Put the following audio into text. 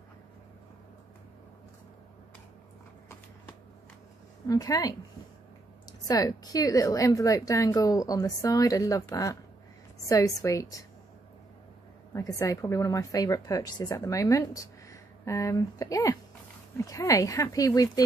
Okay, so cute little envelope dangle on the side. I love that. So sweet. Like I say, probably one of my favourite purchases at the moment. But yeah, okay, happy with